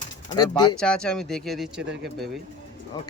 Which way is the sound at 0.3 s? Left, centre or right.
Centre.